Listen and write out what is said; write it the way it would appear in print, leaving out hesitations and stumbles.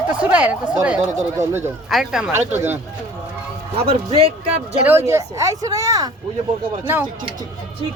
একটা সুরাই, একটা সুরাই। ধরো ধরো ধরো, যাও, লয়ে যাও। আরেকটা আমার। আরেকটা দেন। আবার ব্রেকআপ। এটা ওই যে, এই সুরাইয়া। ওই যে বোরকা পরা। নাও। চিক চিক চিক। চিক।